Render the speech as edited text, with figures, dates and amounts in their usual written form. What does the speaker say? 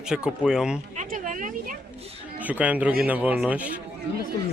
Przekopują. Szukają drogi na wolność.